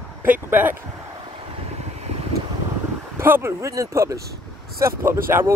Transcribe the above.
Paperback. Published, written and published. Self-published. I wrote.